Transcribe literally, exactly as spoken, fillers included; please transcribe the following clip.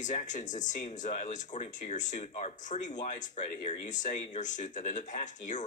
These actions, it seems, uh, at least according to your suit, are pretty widespread here. You say in your suit that in the past year